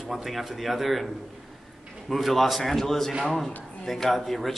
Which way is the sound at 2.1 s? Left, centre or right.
Centre.